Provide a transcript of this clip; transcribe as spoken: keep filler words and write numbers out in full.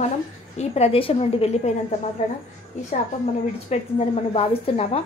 మనం ఈ ప్రదేశం నుండి వెళ్ళిపోయినంత మాత్రాన ఈ శాపం మనం విడిచిపెడుతుందని మనం భావిస్తున్నావా?